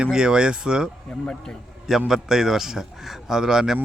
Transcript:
ನಿಮಗೆ ವಯಸ್ಸು? 85. 85 ವರ್ಷ. ಆದರೂ ಆ.